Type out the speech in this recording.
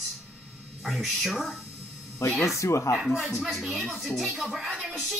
Are you sure? Like, let's see what happens from Aparoids must be able to take over other machines.